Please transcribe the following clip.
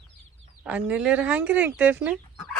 Anneleri hangi renk Defne?